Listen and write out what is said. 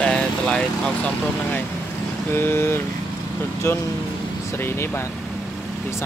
តែតម្លៃថោកសមរម្យហ្នឹងហើយគឺរថយន្តស៊េរីនេះបាទ។